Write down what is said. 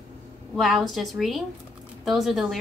What I was just reading, those are the lyrics.